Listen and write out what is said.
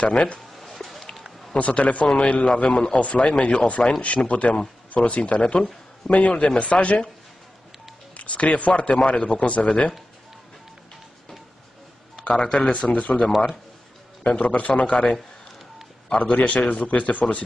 Internet. Însă telefonul noi îl avem în offline, mediu offline și nu putem folosi internetul. Meniul de mesaje scrie foarte mare, după cum se vede. Caracterele sunt destul de mari. Pentru o persoană care ar dori acest lucru este folosit.